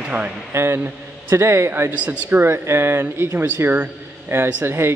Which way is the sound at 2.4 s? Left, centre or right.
Right.